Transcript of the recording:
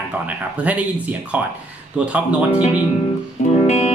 ก่อนนะครับ เพื่อให้ได้ยินเสียงคอร์ดตัว top note ที่วิ่ง